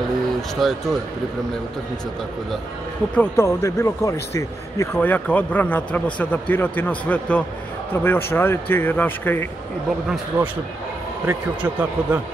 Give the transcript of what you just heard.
Ali šta je to, je pripremna utakmica, tako da. Upravo to, ovde je bilo koristi njihova jaka odbrana, treba se adaptirati na sve to, treba još raditi, Raška i Bogdan su došli prekjuče, tako da.